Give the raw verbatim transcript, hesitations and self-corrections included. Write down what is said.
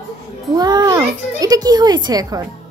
Wow, এটা কি হয়েছে এখন?